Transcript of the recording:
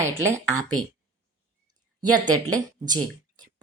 એટલે આપે, યત એટલે જે.